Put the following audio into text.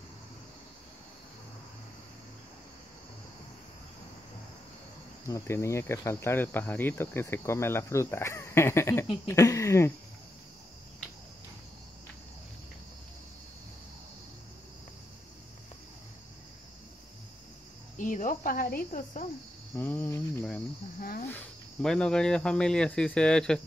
No tenía que faltar el pajarito que se come la fruta. Y dos pajaritos son. Bueno. Ajá. Bueno, querida familia, así se ha hecho.